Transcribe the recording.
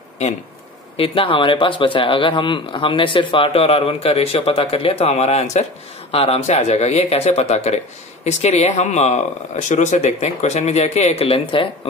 N, इतना हमारे पास बचा है। अगर हमने सिर्फ R2 और R1 का रेशियो पता कर लिया तो हमारा आंसर आराम से आ जाएगा। ये कैसे पता करें, इसके लिए हम शुरू से देखते हैं। क्वेश्चन में दिया कि एक लेंथ है।